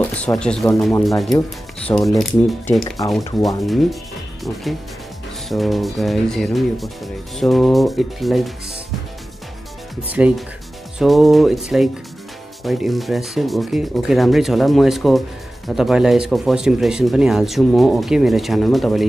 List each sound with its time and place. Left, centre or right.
0.0 s speech: centre
5.5 s speech: centre
10.0 s speech: centre